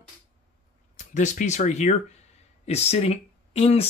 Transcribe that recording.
This piece right here is sitting in.